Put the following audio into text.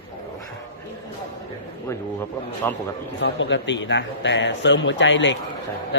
ไม่รู้ครับก็ซ้อมปกติ ซ้อมปกตินะ แต่เสริมหัวใจเหล็ก ใช่